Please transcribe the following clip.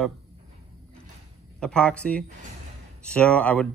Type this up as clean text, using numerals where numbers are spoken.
epoxy. So I would